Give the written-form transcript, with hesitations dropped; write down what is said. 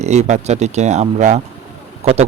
এই বাচ্চাটিকে আমরা কত।